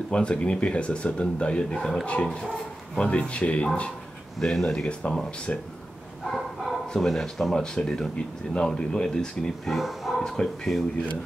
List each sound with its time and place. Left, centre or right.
0.1 s speech: centre
1.8 s speech: centre
3.0 s speech: left
4.4 s speech: centre
4.8 s speech: left
6.3 s bow-wow: centre
6.9 s speech: centre
9.8 s speech: centre
10.2 s speech: centre